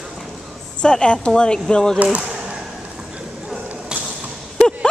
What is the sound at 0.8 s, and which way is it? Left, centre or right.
Speech, centre.